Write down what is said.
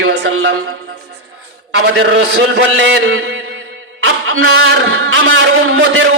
ওয়াসাল্লাম। আমাদের রাসূল বললেন, আপনার আমার উম্মতের।